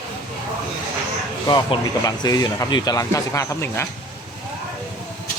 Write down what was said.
ก็คนมีกำลังซื้ออยู่นะครับ อยู่จรัญ95/1นะ